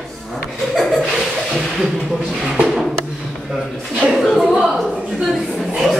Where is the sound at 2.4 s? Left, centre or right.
Centre.